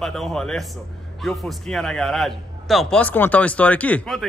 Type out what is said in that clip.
Pra dar um rolê só. E o Fusquinha na garagem. Então, posso contar uma história aqui? Conta.